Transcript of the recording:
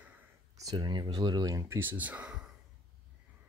considering it was literally in pieces.